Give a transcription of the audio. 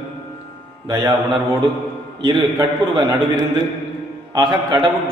தயா உணர்வோடு இரு கட்புருவ நடுவிருந்து அகக்கடவுட்.